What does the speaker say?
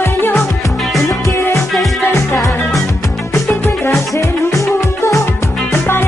Que no quieres despertar y te encuentras en un mundo.